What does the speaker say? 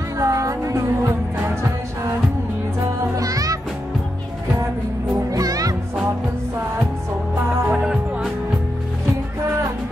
ล้านดวงแต่ใจฉันมีเธอ แค่เพียงดวงเดียวสอดประสานสบตา เคียงข้าง